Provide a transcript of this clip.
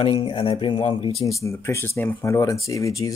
Morning, and I bring warm greetings in the precious name of my Lord and Savior Jesus.